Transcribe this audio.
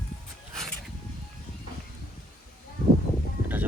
এটা হচ্ছে।